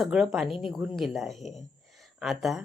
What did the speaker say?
सगळं पाणी निघून गेलं आहे. आता.